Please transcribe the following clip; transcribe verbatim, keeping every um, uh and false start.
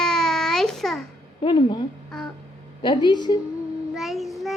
வேணுமா? ரதீஷ்.